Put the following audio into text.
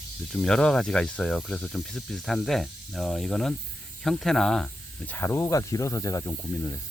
좀 여러 가지가 있어요. 그래서 좀 비슷비슷한데 이거는 형태나 자루가 길어서 제가 좀 고민을 했어요.